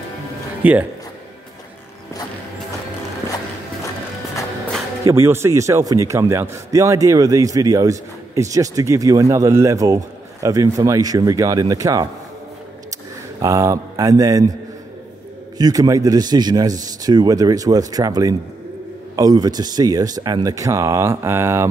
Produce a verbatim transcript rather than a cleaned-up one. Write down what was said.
Yeah. Yeah, well, you'll see yourself when you come down. The idea of these videos is just to give you another level of information regarding the car. Uh, and then you can make the decision as to whether it's worth traveling over to see us and the car. Um,